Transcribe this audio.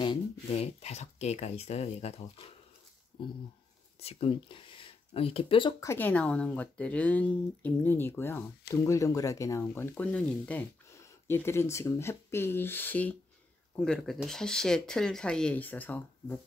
넷, 다섯 개가 있어요. 얘가 더 지금 이렇게 뾰족하게 나오는 것들은 잎눈이고요. 동글동글하게 나온 건 꽃눈인데 얘들은 지금 햇빛이 공교롭게도 샤시의 틀 사이에 있어서 못